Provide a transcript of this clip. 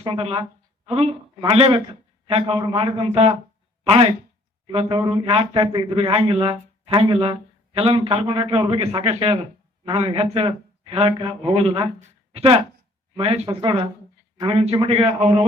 ಅಂತಾರಲ್ಲ, ಅದು ಮಾಡ್ಲೇಬೇಕು. ಯಾಕೆ ಅವ್ರು ಮಾಡಿದಂಥ ಭಾಳ ಐತಿ. ಇವತ್ತು ಅವರು ಯಾವ ಟೈಪ್ ಇದ್ರು, ಹ್ಯಾಂಗಿಲ್ಲ ಹ್ಯಾಂಗಿಲ್ಲ ಎಲ್ಲ ನಮ್ಮ ಕಾಲ್ಕೊಂಡಾಕ್ಟ್ರೆ ಅವ್ರ ಬಗ್ಗೆ ಸಾಕಷ್ಟು ಹೇಳ್ಯಾರ. ನಾನು ಹೆಚ್ಚು ಹೇಳಕ್ಕೆ ಹೋಗೋದಿಲ್ಲ. ಇಷ್ಟ. ಮಹೇಶ್ ಹೊಸಗೌಡ ನನಗನ್ಸಿ ಮಟ್ಟಿಗೆ ಅವ್ರ.